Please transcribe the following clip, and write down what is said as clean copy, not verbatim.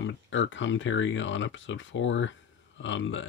Commentary on episode 4, the